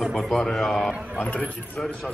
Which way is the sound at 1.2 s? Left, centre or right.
Left.